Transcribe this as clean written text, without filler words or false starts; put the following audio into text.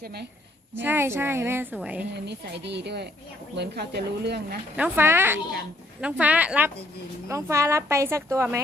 ใช่ไหม ใช่ใช่แม่สวย เออนิสัยดีด้วย เหมือนเขาจะรู้เรื่องนะ น้องฟ้า คุยกัน น้องฟ้ารับ น้องฟ้ารับไปสักตัวไหม